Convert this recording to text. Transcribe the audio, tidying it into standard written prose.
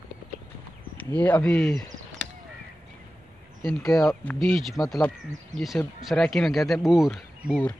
ये अभी इनके बीज, मतलब जिसे सराइकी में कहते हैं बूर, बूर।